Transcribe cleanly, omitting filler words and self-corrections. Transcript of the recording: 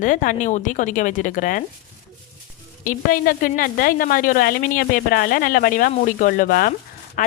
தண்ணி ஊற்றி கொதிக்க வச்சிருக்கிறேன். இப்போ இந்த கிண்ணத்தை இந்த மாதிரி ஒரு அலுமினிய பேப்பரால் நல்ல வடிவாக மூடிக்கொள்ளுவோம்.